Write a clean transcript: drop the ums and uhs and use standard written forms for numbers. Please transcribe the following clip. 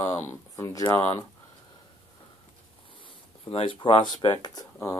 From John. A nice prospect.